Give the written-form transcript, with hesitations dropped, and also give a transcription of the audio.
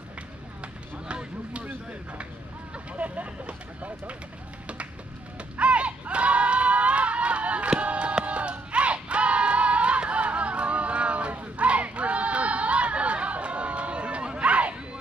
I called Tony.